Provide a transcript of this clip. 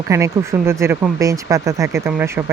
ওখানে খুব সুন্দর যেরকম বেঞ্চ পাতা থাকে, তোমরা সবাই।